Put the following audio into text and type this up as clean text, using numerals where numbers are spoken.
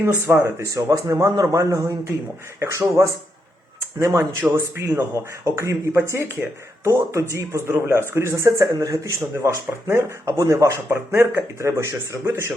Сваритеся, у вас нема нормального інтиму. Якщо у вас нема нічого спільного, окрім іпотеки, то тоді поздоровляю. Скоріше за все, це енергетично не ваш партнер або не ваша партнерка, і треба щось робити, щоб